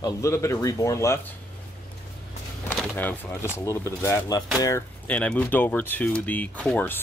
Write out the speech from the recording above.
A little bit of Reborn left. We have just a little bit of that left there. And I moved over to the Coarse.